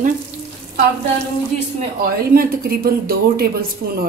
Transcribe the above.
अब डालूंगी जी इसमें ऑयल। मैं तकरीबन 2 टेबलस्पून।